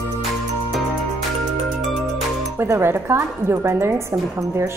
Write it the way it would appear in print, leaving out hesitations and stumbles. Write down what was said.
With ArredoCAD, your renderings can become virtual.